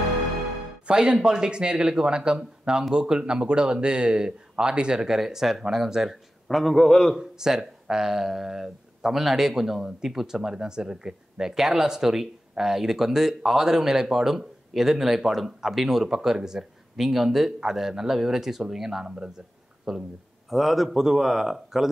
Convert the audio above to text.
Faizan politics நேயர்களுக்கு வணக்கம். நான் கோகுல். நம்ம கூட வந்து ஆர்டி சார் இருக்காரு. சார் வணக்கம் சார். வணக்கம் கோகுல். சார், தமிழ்நாடே கொஞ்சம் தீப்புச்ச மாதிரி தான் சார் இருக்குது. இந்த கேரளா ஸ்டோரி, இதுக்கு வந்து ஆதரவு நிலைப்பாடும் எதிர் நிலைப்பாடும் அப்படின்னு ஒரு பக்கம் இருக்குது சார். நீங்கள் வந்து அதை நல்லா விவரிச்சு சொல்லுவீங்க நான் நம்புறேன் சார். சொல்லுங்க சார். அதாவது பொதுவாக கலைஞர்